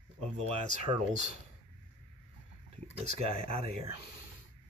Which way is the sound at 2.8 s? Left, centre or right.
Right.